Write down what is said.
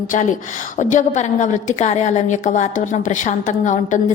ఉద్యోగపరంగా వృత్తి కార్యాలయం యొక్క వాతావరణం ప్రశాంతంగా ఉంటుంది.